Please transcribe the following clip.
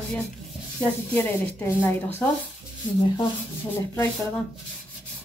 Bien, ya si quieren en aerosol, mejor, en spray, perdón.